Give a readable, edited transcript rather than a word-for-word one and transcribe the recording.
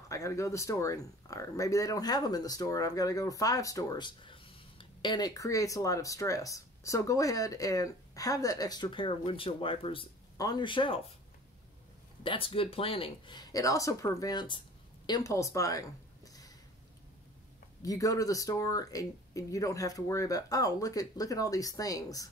I got to go to the store, and or maybe they don't have them in the store, and I've got to go to 5 stores. And it creates a lot of stress. So go ahead and have that extra pair of windshield wipers on your shelf. That's good planning. It also prevents impulse buying. You go to the store and you don't have to worry about, oh, look at all these things.